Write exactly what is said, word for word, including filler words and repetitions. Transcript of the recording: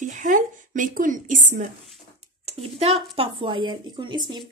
في حال ما يكون الاسم يبدا par voyelle، يكون الاسم.